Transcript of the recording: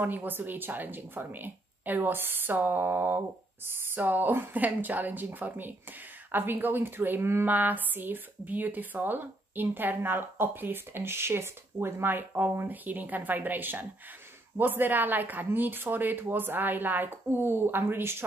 Morning was really challenging for me. It was so, so damn challenging for me. I've been going through a massive, beautiful internal uplift and shift with my own healing and vibration. Was there like a need for it? Was I like, ooh, I'm really